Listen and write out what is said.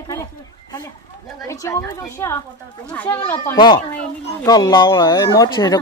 Pog, koj laus lawm muab tseg rau.